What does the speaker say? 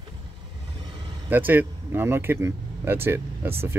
That's it. No, I'm not kidding. That's it. That's the fuel.